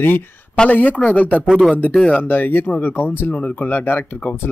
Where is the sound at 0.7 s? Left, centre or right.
Left.